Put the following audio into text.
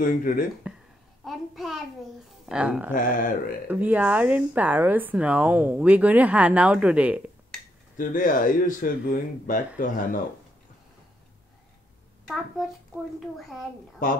Going today? In Paris. In Paris. We are in Paris now. We're going to Hanau today. Today, Ayush are going back to Hanau. Papa's going to Hanau.